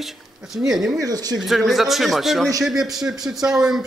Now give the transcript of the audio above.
Znaczy nie mówię, że skrzywdzić, Chcesz mnie zatrzymać, ale jest pewny no. siebie przy całym,